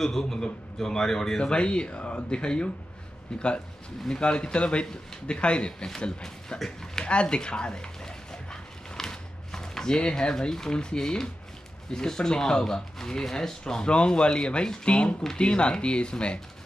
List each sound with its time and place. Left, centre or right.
0.0 s a man's voice: centre
1.4 s a man's voice: left
6.6 s a man's voice: centre
7.1 s dog: left
10.5 s a man's voice: centre